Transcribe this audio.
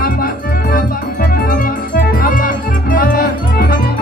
Aba, aba, aba, aba, aba, aba.